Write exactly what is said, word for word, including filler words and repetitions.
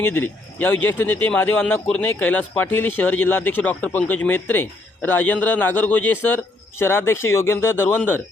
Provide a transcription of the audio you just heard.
दिली. यावेळी ज्येष्ठ नेते महादेव अण्णा कुरणे, कैलास पाटील, शहर जिल्हाध्यक्ष डॉक्टर पंकज मेत्रे, राजेंद्र नागरगोजे सर, शहराध्यक्ष योगेंद्र दरवंदर.